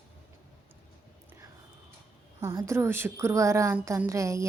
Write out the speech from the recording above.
ಆದರೂ ಶುಕ್ರವಾರ ಅಂತಂದರೆ.